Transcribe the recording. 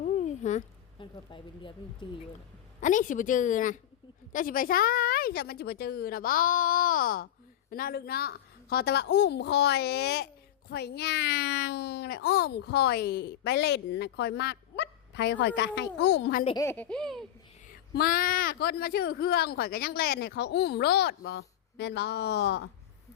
ยฮะ มันเข้าไปเป็นเดือนมันจื้ออยู่ อันนี้สิบ่จือนะ เจ้าสิไปใช้จะมันสิบ่จือนะบ่ เนาะลูกเนาะขอแต่ว่าอุ้มคอย คอยย่างเลยอ้อมคอยไปเล่นนะคอยมักบัดไผคอยก็ให้อุ้มหันเด้ มาคนมาชื่อเครื่องคอยก็ยังเล่นให้เขาอุ้มโลดบ่แม่นบ่